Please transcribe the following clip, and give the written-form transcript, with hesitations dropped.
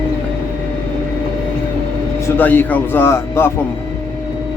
Сюди їхав за дафом.